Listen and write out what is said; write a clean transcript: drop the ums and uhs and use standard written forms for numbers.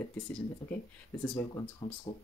That decision that, okay, this is where we're going to homeschool.